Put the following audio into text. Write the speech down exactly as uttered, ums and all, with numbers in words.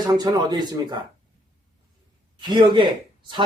상처는 어디에 있습니까? 기억에.